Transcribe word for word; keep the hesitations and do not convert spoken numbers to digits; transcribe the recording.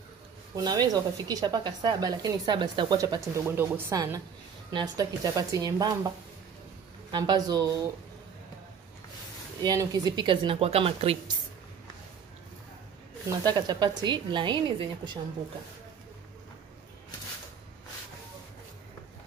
Unaweza ukafikisha mpaka saba, lakini saba zitakuwa chapati ndogo ndogo sana, na hatutaki chapati nyembamba ambazo yani ukizipika zinakuwa kama crisps. Tunataka chapati laini zenye kushambuka.